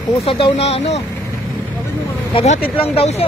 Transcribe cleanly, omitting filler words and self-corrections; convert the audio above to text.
Pusa daw na ano. Naghatid lang daw siya.